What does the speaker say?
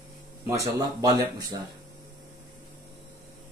Maşallah bal yapmışlar.